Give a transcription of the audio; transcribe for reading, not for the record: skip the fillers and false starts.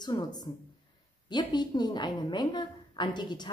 Zu nutzen. Wir bieten Ihnen eine Menge an digitalen